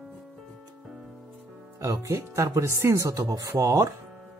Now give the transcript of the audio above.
ওকে, তারপরে সিন্স অথবা ফর।